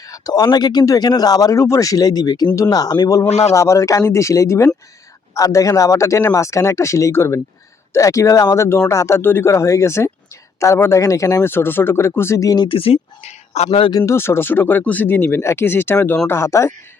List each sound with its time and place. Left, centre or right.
0.0 s speech: left
3.1 s speech: left
5.3 s speech: left
11.4 s speech: left
13.7 s speech: left
14.0 s speech: left